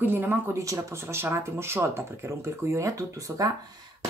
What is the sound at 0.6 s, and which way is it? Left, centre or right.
Speech, right.